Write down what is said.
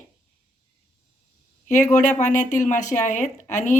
हे गोड्या पाण्यातील मासे आहेत आणि.